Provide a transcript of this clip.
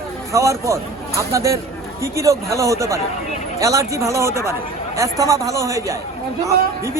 খাওয়ার পর আপনাদের কি কি রোগ ভালো হতে পারে? অ্যালার্জি ভালো হতে পারে, অ্যাস্থমা ভালো হয়ে যায়, বিভিন্ন।